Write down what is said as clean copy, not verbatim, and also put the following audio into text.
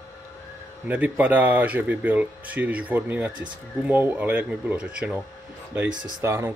Nevypadá, že by byl příliš vhodný na tisk gumou, ale jak mi bylo řečeno, dají se stáhnout.